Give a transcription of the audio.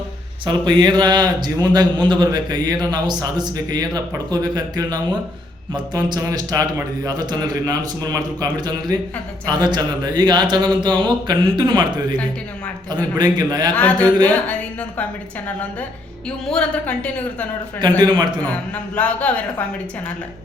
ಸ್ವಲ್ಪ ಏನಾರ ಜೀವನದಾಗ ಮುಂದೆ ಬರ್ಬೇಕು, ಏನಾರ ನಾವು ಸಾಧಿಸ್ಬೇಕು, ಏನಾರ ಪಡ್ಕೋಬೇಕು ಅಂತೇಳಿ ನಾವು ಮತ್ತೊಂದು ಚಾನಲ್ ಸ್ಟಾರ್ಟ್ ಮಾಡಿದ್ವಿ. ಅದ ಚಾನಲ್ ರೀ, ನಾನು ಸುಮ್ಮನೆ ಮಾಡ್ತೀವಿ ಕಾಮಿಡಿ ಚಾನಲ್ ರೀ. ಅದ ಚಾನಲ್. ಈಗ ಆ ಚಾನಲ್ ಅಂತೂ ನಾವು ಕಂಟಿನ್ಯೂ ಮಾಡ್ತೀವಿ ರೀ ಈಗ. ಕಂಟಿನ್ಯೂ ಮಾಡ್ತೀವಿ. ಅದನ್ನ ಬಿಡಂಗಿಲ್ಲ. ಯಾಕಂತ ಹೇಳಿದ್ರೆ ಅದು ಇನ್ನೊಂದು ಕಾಮಿಡಿ ಚಾನಲ್ ಒಂದು. ಇವು ಮೂರಂತ್ರ ಕಂಟಿನ್ಯೂ ಇರ್ತಾವ ನೋಡ್ರಿ ಫ್ರೆಂಡ್ಸ್. Continue ಮಾಡ್ತೀವಿ ನಾವು. ನಮ್ಮ ಬ್ಲಾಗ್, ಅವೆರಡು ಕಾಮಿಡಿ ಚಾನಲ್.